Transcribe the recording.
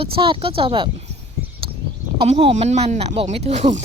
รสชาติก็จะแบบ หอมๆมันๆอ่ะ บอกไม่ถูก